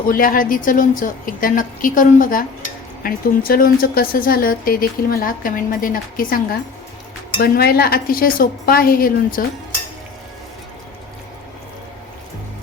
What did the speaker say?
ओल्या हळदीचं लोणचं एकदा नक्की करून बघा आणि तुमचं लोणचं कसं झालं ते देखील मला कमेंटमध्ये नक्की सांगा. बनवायला अतिशय सोपं आहे हे लोणचं.